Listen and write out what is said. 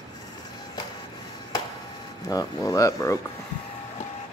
Oh, well, that broke.